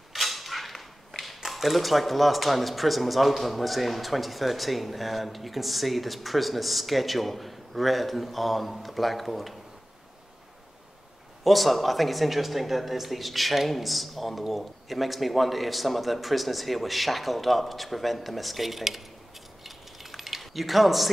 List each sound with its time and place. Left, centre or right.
0.1 s creak: centre
1.5 s speech: centre
11.4 s speech: centre
19.6 s a sound: centre